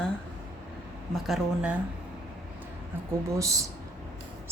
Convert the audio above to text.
Makarona, ang kubos.